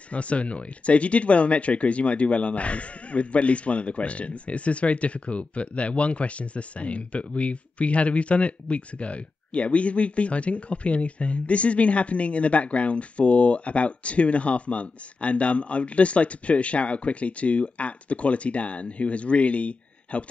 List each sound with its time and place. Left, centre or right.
0.1 s speech: left